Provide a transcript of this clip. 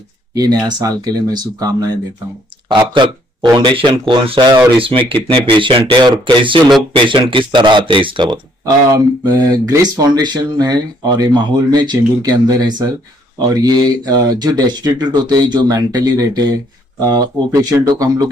ये नया साल के लिए मैं शुभकामनाएं देता हूँ। आपका फाउंडेशन कौन सा है और इसमें कितने पेशेंट है और कैसे लोग पेशेंट किस तरह आते हैं, इसका बताओ। ग्रेस फाउंडेशन है और ये माहौल में चेंबूर के अंदर है सर। और ये जो डेस्टिट्यूट होते हैं, जो मेंटली रहते हैं, वो पेशेंटों को हम लोग।